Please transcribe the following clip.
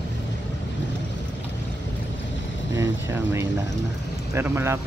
Ayan siya, mahina na. Pero malapit.